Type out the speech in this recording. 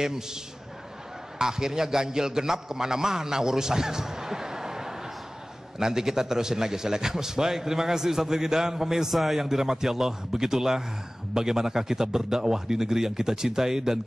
Games. Akhirnya ganjil genap kemana-mana urusan. Nanti kita terusin lagi, silakan. Baik, terima kasih Ustadz Firki dan pemirsa yang dirahmati Allah. Begitulah bagaimanakah kita berdakwah di negeri yang kita cintai dan